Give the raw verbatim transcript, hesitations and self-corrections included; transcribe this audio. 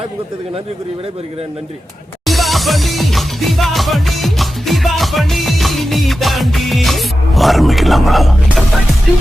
வாய்ப்பு கொடுத்ததுக்கு நன்றி கூறி விடைபெறுகிறேன். நன்றி. தீபாவளி, தீபாவளி, தீபாவளி நீ தாண்டி. ஆரம்பிக்கலாங்களா?